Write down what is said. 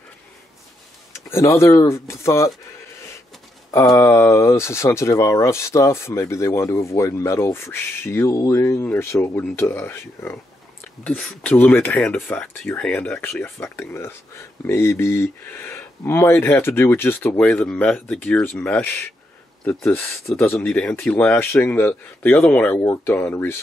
Another thought, this is sensitive RF stuff. Maybe they wanted to avoid metal for shielding, or so it wouldn't, you know, to eliminate the hand effect, your hand actually affecting this. Maybe might have to do with just the way the gears mesh, that this that doesn't need anti-lashing. The other one I worked on recently.